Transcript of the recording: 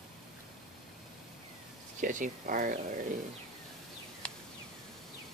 It's catching fire already.